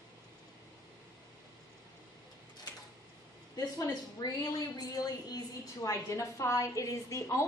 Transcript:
This one is really, really easy to identify. It is the